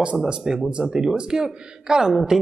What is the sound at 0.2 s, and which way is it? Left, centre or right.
Speech, centre.